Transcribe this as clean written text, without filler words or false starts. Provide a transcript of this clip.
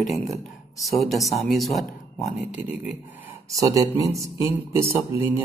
Angle. So the sum is what? 180 degree. So that means in case of linear